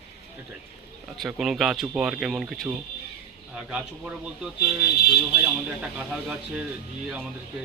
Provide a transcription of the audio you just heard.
এটাই। আচ্ছা, কোনো গাছ উপহার কেমন কিছু? গাছ উপরে বলতে হচ্ছে জোজো ভাই আমাদের একটা কাঁঠাল গাছে দিয়ে আমাদেরকে।